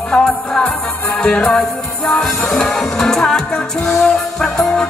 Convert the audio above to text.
ตอนรับด้วยรอยยิ้มย่อง ชาติเจ้าชู้ประตู